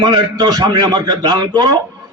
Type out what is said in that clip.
একটা স্বামী আমাকে দান করো।